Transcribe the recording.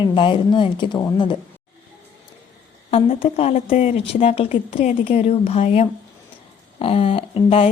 ഉണ്ടായിരുന്നു എനിക്ക് തോന്നുന്നത്. അന്നത്തെ കാലത്ത് രക്ഷിതാക്കൾക്ക് ഇത്രയധികം ഒരു ഭയം.